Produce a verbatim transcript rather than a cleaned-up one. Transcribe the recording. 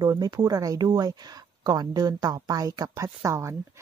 ดยไม่พูดอะไรด้วย ก่อนเดินต่อไปกับภัสสร